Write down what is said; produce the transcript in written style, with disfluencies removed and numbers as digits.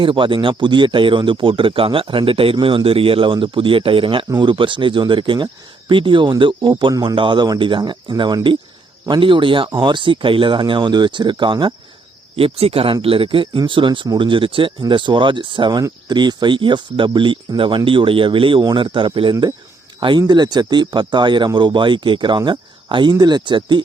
Tyre பார்த்தீங்கன்னா புதிய tyre வந்து போட்டிருக்காங்க. ரெண்டு டயருமே வந்து ரியரில் வந்து புதிய டயருங்க. 100% வந்து இருக்குங்க. பிடிஓ வந்து ஓப்பன் பண்ணாத வண்டி தாங்க இந்த வண்டி. வண்டியுடைய ஆர்சி கையில் தாங்க வந்து வச்சுருக்காங்க. எஃப்சி கரண்ட்டில் இருக்குது. இன்சூரன்ஸ் முடிஞ்சிருச்சு. இந்த ஸ்வராஜ் 735 FW இந்த வண்டியுடைய விலை ஓனர் தரப்பிலிருந்து 5,10,000 ரூபாய் கேட்குறாங்க. 5 லட்சத்தி